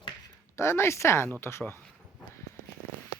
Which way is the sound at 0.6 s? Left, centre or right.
Left.